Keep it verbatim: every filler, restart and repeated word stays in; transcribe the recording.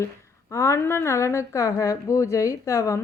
ஆன்ம நலனுக்காக பூஜை, தவம்.